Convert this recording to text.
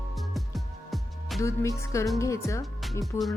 दूध मिक्स करून घ्यायचं. मी पूर्ण.